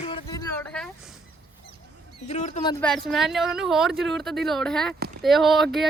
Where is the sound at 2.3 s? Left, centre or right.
Left.